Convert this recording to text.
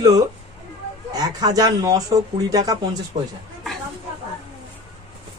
1920 টাকা 50 পয়সা।